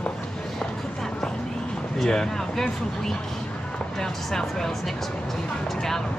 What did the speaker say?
Could that be me? Yeah. Now I'm going for a week down to South Wales next week delivering to galleries.